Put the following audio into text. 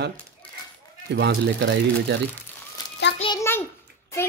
वहाँ से लेकर आई थी बेचारी। चॉकलेट नहीं।